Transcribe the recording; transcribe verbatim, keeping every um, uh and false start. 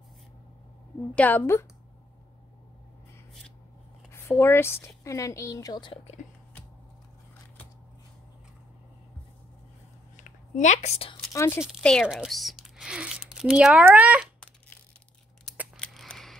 Dub, Forest, and an Angel token. Next, onto Theros. Miara.